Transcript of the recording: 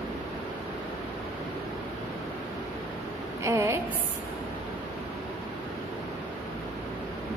X.